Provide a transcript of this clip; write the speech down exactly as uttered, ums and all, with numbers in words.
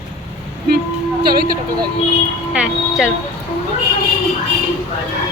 হুম, চলোই তো টোটো দাঁড়িয়ে। হ্যাঁ, চলো।